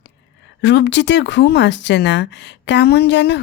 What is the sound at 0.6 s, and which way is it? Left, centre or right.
Speech, left.